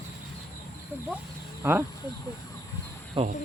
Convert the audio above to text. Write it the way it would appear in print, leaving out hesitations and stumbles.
Tubo? Ha? Tubo. Oh.